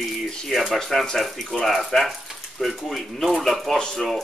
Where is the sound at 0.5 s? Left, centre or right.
Centre.